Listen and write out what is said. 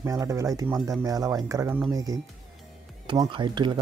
මෙයාලට වෙලා. ඉතින් මං දැන් මෙයාලව අයින් කරගන්නවා මේකෙන්. ඉතින් මං හයිඩ්‍රිල්.